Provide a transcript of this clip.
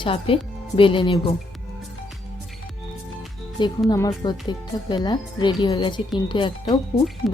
চাপে বেলে নেব। দেখুন আমার প্রত্যেকটা বেলা রেডি হয়ে গেছে, কিন্তু একটাও পুর।